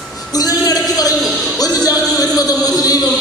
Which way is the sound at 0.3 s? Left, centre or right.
Left.